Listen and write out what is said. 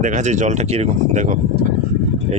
দেখাচ্ছি জলটা কীরকম, দেখো। এই।